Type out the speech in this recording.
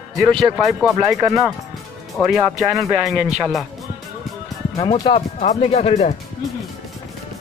0 Sheikh 5 को आप like करना और ये आप चैनल पे आएंगे इंशाल्लाह। महमूद साहब, आपने क्या ख़रीदा है?